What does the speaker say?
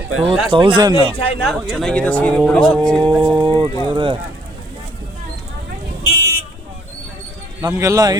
2000. ಚೆನ್ನಾಗಿದೆ ಸೀರೆ. ಓ ದೇವ್ರೆ, ನಮಗೆಲ್ಲ.